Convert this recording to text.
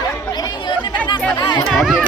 ขอเพียง